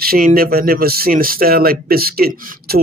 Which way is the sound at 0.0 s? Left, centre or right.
Right.